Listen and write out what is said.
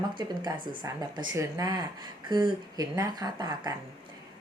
มักจะเป็นการสื่อสารแบบเผชิญหน้า คือเห็นหน้าค่าตากัน